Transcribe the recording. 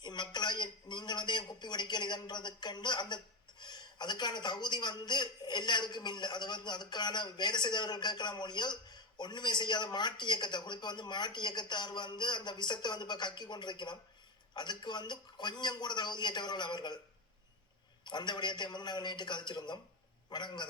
மக்களாகிய நீங்கள் வந்து ஏன் குப்பி வடிக்கல் இதன்றதுக்கண்டு அந்த அதுக்கான தகுதி வந்து எல்லாருக்கும் இல்லை. அது வந்து அதுக்கான வேலை செய்தவர்கள் கேட்கலாம் மொழியோ ஒண்ணுமே செய்யாத மாட்டு இயக்கத்தை, குறிப்பாக வந்து மாட்டு இயக்கத்தார் வந்து அந்த விஷத்தை வந்து இப்போ கக்கி கொண்டிருக்கிறோம். அதுக்கு வந்து கொஞ்சம் கூட தகுதியற்றவர்கள் அவர்கள். அந்த விடயத்தை வந்து நாங்கள் நேற்று கதைச்சிருந்தோம். வணக்கம்.